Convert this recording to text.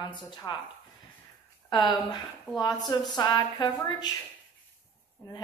Top. Lots of side coverage, and it